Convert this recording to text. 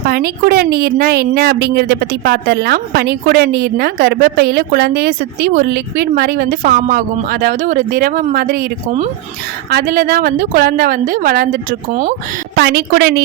பனிக்குட நீர்னா என்ன அப்படிங்கிறத பற்றி பார்த்துடலாம். பனிக்குட நீர்னா கர்ப்பப்பையில் குழந்தையை சுற்றி ஒரு லிக்விட் மாதிரி வந்து ஃபார்ம் ஆகும். அதாவது ஒரு திரவம் மாதிரி இருக்கும். அதில் தான் வந்து குழந்தை வந்து வளர்ந்துட்டுருக்கும். பனிக்குட நீர்.